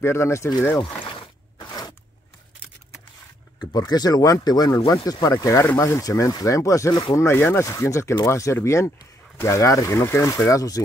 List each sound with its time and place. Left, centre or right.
0.0 s speech: left
1.6 s crunch: left
3.7 s speech: left
7.2 s speech: left